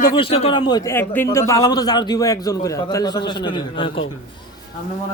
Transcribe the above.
পরিষ্কার করা একদিন তো ভালো মতো ঝাড়ু দিব একজন করে, তাহলে সমস্যা নাই। হ্যাঁ, কও। আপনি মনে।